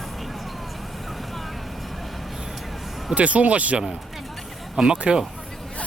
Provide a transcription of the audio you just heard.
어떻게 수원 가시잖아요. 안 막혀요.